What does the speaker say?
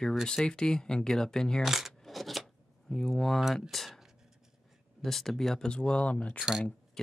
Your rear safety and get up in here. You want this to be up as well. I'm going to try and get